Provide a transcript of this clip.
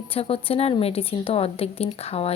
ইচ্ছা করছে না, আর মেডিসিন তো অর্ধেক দিন খাওয়াই।